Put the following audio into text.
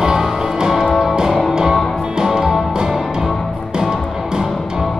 (no speech)